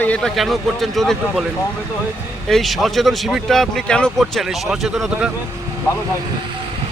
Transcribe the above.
এটা কেন করছেন যদি একটু বলেন। এই সচেতন শিবিরটা আপনি কেন করছেন, এই সচেতনতাটা? ভালো থাকবেন।